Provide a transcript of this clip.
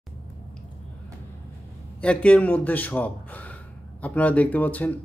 একের মধ্যে সব আপনারা দেখতে পাচ্ছেন।